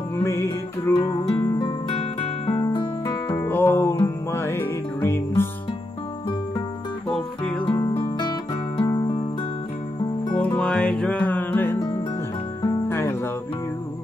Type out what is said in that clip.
Me through, all my dreams fulfill. For my darling, I love you.